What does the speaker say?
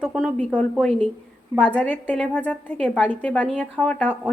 তো কোনো বিকল্পই নেই। বাজারের তেলে ভাজার থেকে বাড়িতে বানিয়ে খাওয়াটা।